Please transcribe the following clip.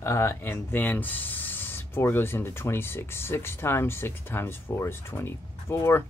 And then 4 goes into 26 6 times. 6 times 4 is 24.